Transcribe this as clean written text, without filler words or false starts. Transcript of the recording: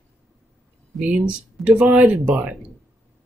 means divided by.